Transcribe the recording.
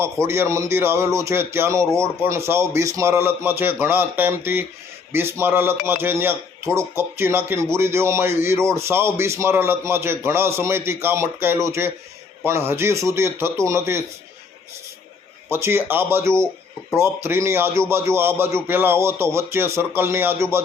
ખોડિયાર મંદિર આવેલું છે, ત્યાંનો રોડ પણ સાવ બિસ્માર હાલતમાં છે. ઘણા ટાઈમથી બિસ્માર હાલતમાં છે. ત્યાં થોડુંક કપચી નાખીને બૂરી દેવામાં આવ્યું. એ રોડ સાવ બિસ્માર હાલતમાં છે. ઘણા સમયથી કામ અટકાયેલું છે, પણ હજી સુધી થતું નથી. પછી આ બાજુ ટોપ થ્રીની આજુબાજુ, આ બાજુ પહેલાં આવો તો વચ્ચે સર્કલની આજુબાજુ.